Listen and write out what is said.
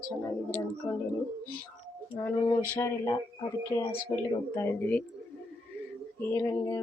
ಚೆನ್ನಾಗಿದ್ದೀರ ಅಂದ್ಕೊಂಡೀನಿ. ನಾನು ಹುಷಾರಿಲ್ಲ, ಅದಕ್ಕೆ ಹಾಸ್ಪಿಟ್ಲಿಗೆ ಹೋಗ್ತಾ ಇದ್ವಿ. ಏನಂಗೆ.